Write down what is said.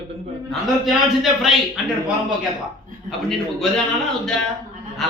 అందరూ తినాల్సిందే ఫ్రై అంటాడు పొరంబోకేతవా. అప్పుడు నేను గొర్రె అనాలా వద్దా?